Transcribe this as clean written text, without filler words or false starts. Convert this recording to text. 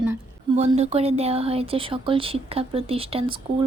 বন্ধ করে দেওয়া হয়েছে সকল শিক্ষা প্রতিষ্ঠান, স্কুল।